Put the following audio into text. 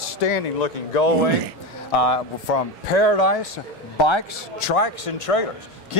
Outstanding looking Goldwing from Paradise Bikes, Trikes, and Trailers.